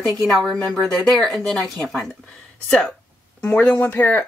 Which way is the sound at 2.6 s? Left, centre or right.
Centre.